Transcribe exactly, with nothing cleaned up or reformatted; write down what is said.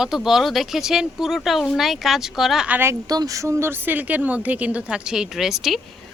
কত বড় দেখেছেন, পুরোটা ওড়নায় কাজ করা আর একদম সুন্দর সিল্কের মধ্যে কিন্তু থাকছে এই ড্রেসটি।